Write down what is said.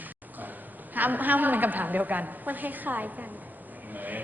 ห้ามเป็นคำถามเดียวกัน มันคล้ายๆกัน ไหน